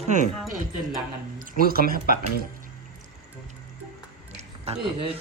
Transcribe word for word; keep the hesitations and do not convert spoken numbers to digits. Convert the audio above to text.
อืม เต้นหลังกัน อุ้ยเขาไม่ให้ปักอันนี้ ตัก นี่เคย